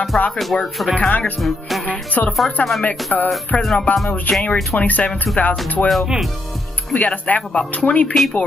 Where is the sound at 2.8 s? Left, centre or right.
Left.